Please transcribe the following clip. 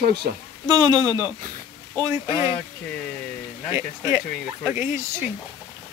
Closer. No. Oh, yeah. Okay, now you can start chewing the fruit. Okay, he's chewing.